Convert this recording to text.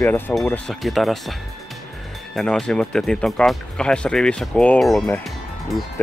Tässä uudessa kitarassa. Ja ne on semmoista, että niitä on kahdessa rivissä kolme.